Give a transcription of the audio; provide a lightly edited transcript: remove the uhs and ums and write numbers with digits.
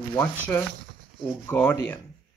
Watcher or guardian.